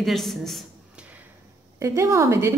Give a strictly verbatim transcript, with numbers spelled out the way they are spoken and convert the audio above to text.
Bilirsiniz. E, devam edelim.